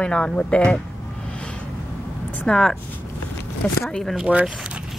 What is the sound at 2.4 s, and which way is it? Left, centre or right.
Speech, centre.